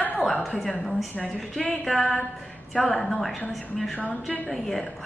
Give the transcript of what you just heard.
三个我要推荐的东西呢，就是这个娇兰的晚上的小面霜，这个也快。